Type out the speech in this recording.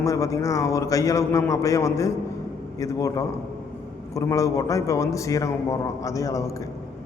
மாதிரி பார்த்திங்கன்னா ஒரு கையளவுக்கு நம்ம அப்படியே வந்து இது போட்டோம், குருமிளகு போட்டோம். இப்போ வந்து சீரகம் போடுறோம் அதே அளவுக்கு.